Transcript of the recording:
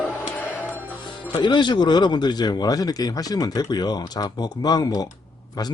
자, 이런 식으로 여러분들 이제 원하시는 게임 하시면 되고요. 자, 뭐 금방 뭐 말씀.